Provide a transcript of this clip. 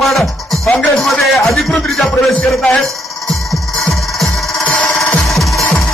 काँग्रेसमध्ये अधिकृतरित्या प्रवेश करत आहेत.